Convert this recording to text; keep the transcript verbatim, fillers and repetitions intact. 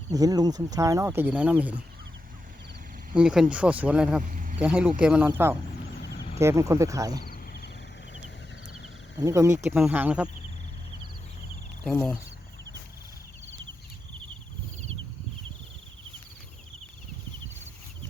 เห็นลุงสมชายเนาะแกอยู่ไหนเนาะไม่เห็น ไม่มีคนเฝ้าสวนเลยนะครับ แกให้ลูกแกมานอนเฝ้า แกเป็นคนไปขาย อันนี้ก็มีเก็บห่างๆนะครับ แตงโม